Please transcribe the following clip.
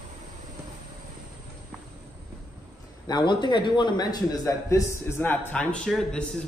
Now, one thing I do want to mention is that this is not timeshare. This is